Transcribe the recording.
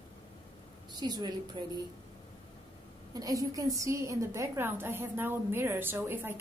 She's really pretty. And as you can see in the background, I have now a mirror, so if I